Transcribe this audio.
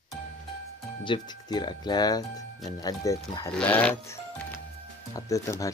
جبت كتير أكلات من عدة محلات، حطيتهم.